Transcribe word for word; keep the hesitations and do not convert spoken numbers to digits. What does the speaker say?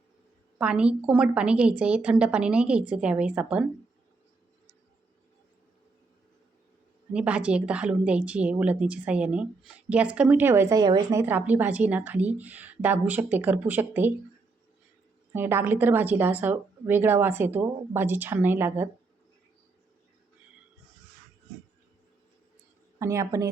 पाणी कोमट पाणी घ्यायचं आहे, थंड पाणी नाही घ्यायचं त्यावेळेस आपण. आणि भाजी एकदा हलवून द्यायची आहे उलटणीच्या साहाय्याने. गॅस कमी ठेवायचा यावेळेस, नाही तर आपली भाजी ना खाली डागू शकते, करपू शकते. आणि डागली तर भाजीला असा वेगळा वास येतो, भाजी छान नाही लागत. आणि आपण.